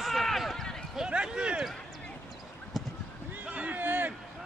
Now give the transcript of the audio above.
Plecy!